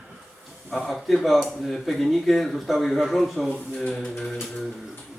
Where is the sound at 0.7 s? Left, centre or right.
Centre.